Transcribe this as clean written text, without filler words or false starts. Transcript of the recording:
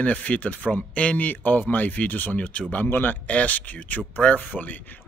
Benefited from any of my videos on YouTube, I'm gonna ask you to prayerfully